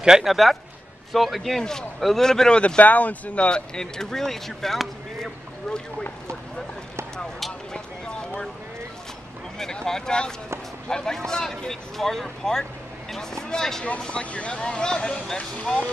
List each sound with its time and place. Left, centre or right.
0.0 s speech: centre
0.3 s a man's voice: centre
1.6 s speech: centre
2.8 s speech: left; by 6.0 s centre
7.7 s a sound: centre
9.6 s speech: centre
13.8 s speech: left